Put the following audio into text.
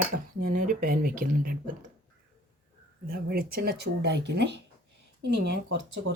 കേട്ടോ. ഞാനൊരു പാൻ വെക്കുന്നുണ്ട് അടുപ്പത്ത്. ഇതാ വെളിച്ചെണ്ണ ചൂടായിക്കുന്നേ. ഇനി ഞാൻ കുറച്ച്.